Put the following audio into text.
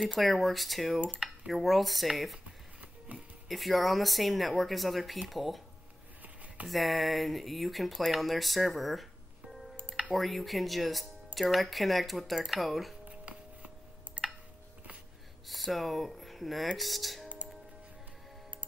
Multiplayer works too. Your world save. If you're on the same network as other people, then you can play on their server, or you can just direct connect with their code. So, next.